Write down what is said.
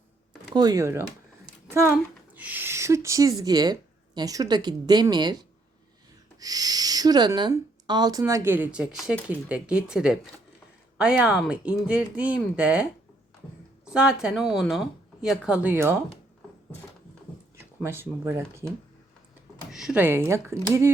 Koyuyorum. Tam şu çizgi, yani şuradaki demir şuranın altına gelecek şekilde getirip ayağımı indirdiğimde zaten o onu yakalıyor. Şu kumaşımı bırakayım. Şuraya giriyor.